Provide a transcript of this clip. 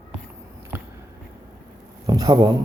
그럼 4번.